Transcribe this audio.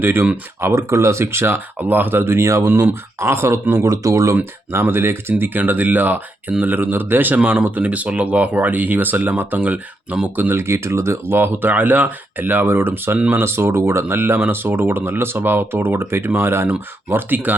തരും. അവർക്കുള്ള ശിക്ഷ അള്ളാഹു തആല ദുനിയാവെന്നും ആഖിറത്തുനിന്നും കൊടുത്തുകൊള്ളും. നാം അതിലേക്ക് ചിന്തിക്കേണ്ടതില്ല എന്നുള്ളൊരു നിർദ്ദേശമാണ് മുത്തുനബി സല്ലല്ലാഹു അലൈഹി വസല്ലമ തങ്ങൾ നമുക്ക് നൽകിയിട്ടുള്ളത്. അള്ളാഹു തആല എല്ലാവരോടും സന്മനസ്സോടുകൂടെ, നല്ല മനസ്സോടുകൂടെ, നല്ല സ്വഭാവത്തോടുകൂടെ പെരുമാറാനും വർത്തിക്കാനും.